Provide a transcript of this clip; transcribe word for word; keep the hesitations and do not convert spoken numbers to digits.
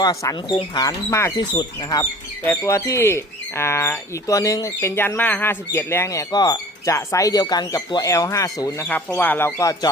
สันโครงผานมากที่สุดนะครับ แต่ตัวที่อ่าอีกตัวหนึงเป็นยันมาห้าสิบเจ็ด แรงเนี่ยก็จะไซส์เดียวกันกับตัว แอล ห้าสิบ นะครับ เพราะว่าเราก็เจาะ